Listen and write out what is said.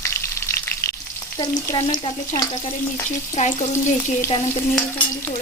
तर मित्रांनो, इथे आपले छान प्रकारे मिरची फ्राय करून घ्यायची आहे. त्यानंतर मी याच्यामध्ये थोडं